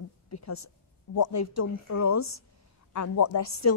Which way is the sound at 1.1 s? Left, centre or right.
Left.